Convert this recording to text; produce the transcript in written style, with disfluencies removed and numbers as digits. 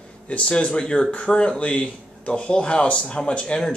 It says what you're currently, the whole house, how much energy.